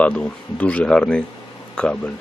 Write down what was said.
Ладу. Дуже гарний кабель.